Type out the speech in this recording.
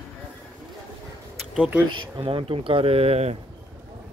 Totuși, în momentul în care